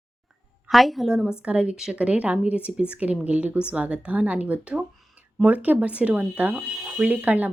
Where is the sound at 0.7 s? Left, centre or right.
Centre.